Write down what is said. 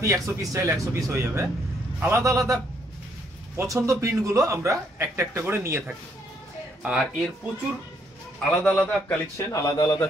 100 piece চাইলে 100 piece হয়ে যাবে। আলাদা আলাদা পছন্দ প্রিন্টগুলো আমরা একটা একটা করে নিয়ে থাকি। আর এর প্রচুর আলাদা আলাদা কালেকশন, আলাদা আলাদা।